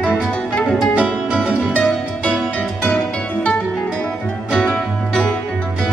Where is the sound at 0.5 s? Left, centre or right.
Centre.